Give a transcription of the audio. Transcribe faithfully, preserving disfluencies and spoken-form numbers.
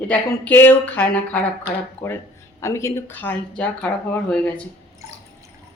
এটা এখন কেউ খায় না খারাপ খারাপ করে, আমি কিন্তু খাই, যা খারাপ হওয়ার হয়ে গেছে।